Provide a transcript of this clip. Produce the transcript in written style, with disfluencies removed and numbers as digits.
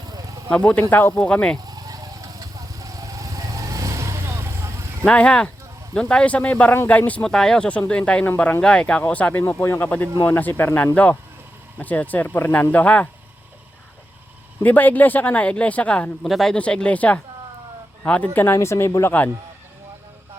Mabuting tao po kami. Nay ha, doon tayo sa may barangay mismo tayo. Susunduin tayo ng barangay. Kakausapin mo po yung kapatid mo na si Fernando. Na si Sir Fernando ha. Hindi ba iglesia ka na? Iglesia ka. Punta tayo doon sa iglesia. Hatid ka namin sa may Bulacan.